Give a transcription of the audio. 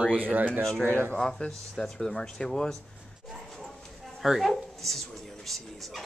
Was right down Administrative there. office. That's where the merch table was. Hurry. This is where the other cities are.